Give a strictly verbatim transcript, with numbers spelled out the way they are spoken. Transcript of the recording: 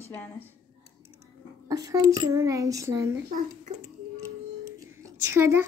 Rənglənir. Asan kimi rənglənir. Çıxardaq.